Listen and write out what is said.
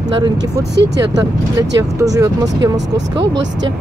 На рынке Food City, это для тех, кто живет в Москве, Московской области.